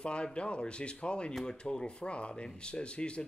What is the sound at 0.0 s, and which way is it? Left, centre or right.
Speech, left.